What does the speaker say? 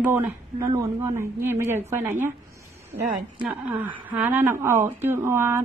Bô này, nó luồn con này, nghe bây giờ quay lại nhé. Rồi. Há ra nọc ổ chương oa.